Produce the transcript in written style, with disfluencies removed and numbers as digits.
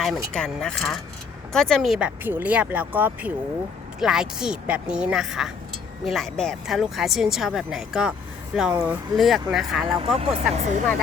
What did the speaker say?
เหมือนกันนะคะ ก็จะมีแบบผิวเรียบแล้วก็ผิวลายขีดแบบนี้นะคะ มีหลายแบบถ้าลูกค้าชื่นชอบแบบไหนก็ลองเลือกนะคะแล้วก็กดสั่งซื้อมา